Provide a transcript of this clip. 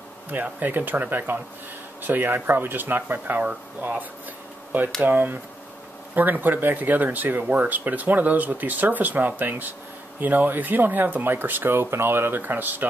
Yeah, I can turn it back on. So yeah, I probably just knocked my power off. But we're going to put it back together and see if it works. But it's one of those with these surface mount things, you know, if you don't have the microscope and all that other kind of stuff,